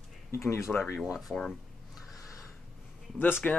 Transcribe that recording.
You can use whatever you want for him. This guy.